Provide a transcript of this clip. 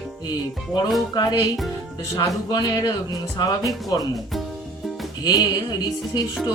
এই পরোপকারেই সাধুগণের স্বাভাবিক কর্ম। হে ঋষিশ্রেষ্ঠ,